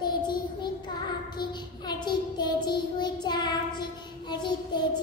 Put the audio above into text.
तेजी हुई काकी, ऐसी तेजी हुई चाची, ऐसी तेजी।